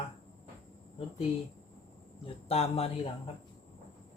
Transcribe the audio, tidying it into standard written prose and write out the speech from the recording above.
รสดี เดี๋ยวตามมาทีหลังครับ